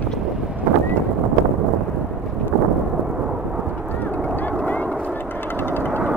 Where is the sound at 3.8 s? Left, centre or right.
Left.